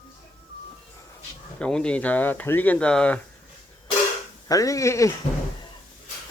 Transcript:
자, 옹댕이, 자, 달리기 한다. 달리기.